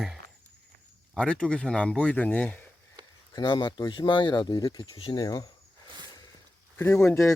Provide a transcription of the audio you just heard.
아래쪽에서는 안 보이더니 그나마 또 희망이라도 이렇게 주시네요. 그리고 이제